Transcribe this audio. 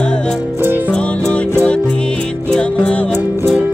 Y solo yo a ti te amaba.